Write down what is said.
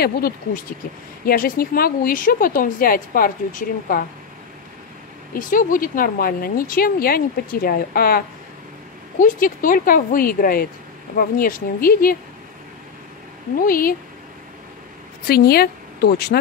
Будут кустики. Я же с них могу еще потом взять партию черенка. И все будет нормально. Ничем я не потеряю. А кустик только выиграет во внешнем виде. Ну и в цене точно.